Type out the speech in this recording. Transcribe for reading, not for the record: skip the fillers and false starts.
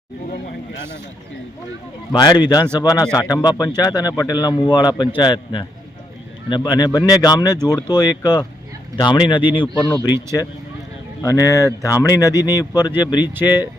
બાયડ વિધાનસભાના સાઠંબા પંચાયત અને પટેલના મુવાડા પંચાયતને અને બંને ગામને જોડતો એક ધામણી નદીની ઉપરનો બ્રિજ છે અને ધામણી નદીની ઉપર જે બ્રિજ છે.